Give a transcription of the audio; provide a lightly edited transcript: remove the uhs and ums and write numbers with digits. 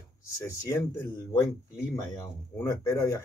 Se siente el buen clima, digamos. Uno espera viajar.